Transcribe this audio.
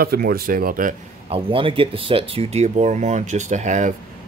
Nothing more to say about that. I want to get the set 2 Diaboromon just to have